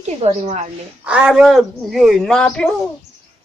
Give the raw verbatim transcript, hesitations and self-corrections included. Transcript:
के गर्यो उहाँहरूले? आएर यो नाप्यो।